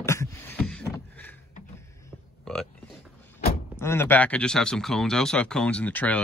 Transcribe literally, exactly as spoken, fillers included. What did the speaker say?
But and in the back, I just have some cones. I also have cones in the trailer.